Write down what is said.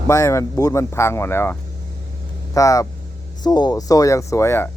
ไม่ มันบูทมันพังหมดแล้วอะถ้าโซ่ยังสวยอ่ะ